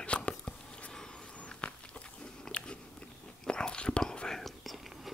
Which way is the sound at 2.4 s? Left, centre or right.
Left.